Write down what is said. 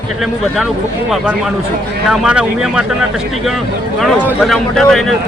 એટલે હું બધાનો ખૂબ ખૂબ આભાર માનું છું અને અમારા ઉમિયા માતાના ટ્રસ્ટીગણ ગણો બધા ઉમટ્યા હતા એને.